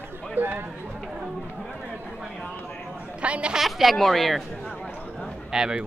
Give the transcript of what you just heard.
Time to hashtag more here. Everyone.